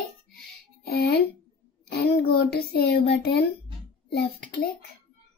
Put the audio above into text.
And go to save button, left click.